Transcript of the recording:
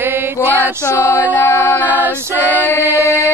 Kuo toliausiai.